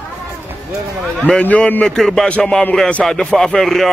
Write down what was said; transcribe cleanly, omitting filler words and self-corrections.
Mais ñëwoon na kër Baye Cheikh Mamour Insa dafa affaire.